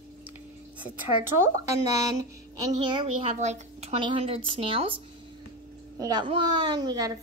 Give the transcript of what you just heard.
It's a turtle, and then in here we have like 200 snails. We got one, we got a